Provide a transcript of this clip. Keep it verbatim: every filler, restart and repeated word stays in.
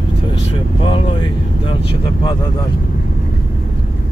To je sve palo i da li će da pada dalje.